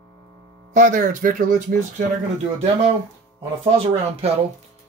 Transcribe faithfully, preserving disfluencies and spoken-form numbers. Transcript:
Hi there, it's Victor Lutz Music Center. Going to do a demo on a fuzz around pedal.